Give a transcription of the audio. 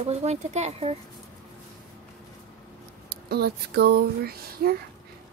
I was going to get her. Let's go over here.